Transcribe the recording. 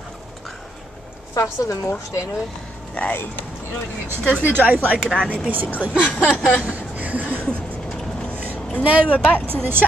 Faster than most anyway. Right. You know, she doesn't drive like a granny, basically. And now we're back to the shop.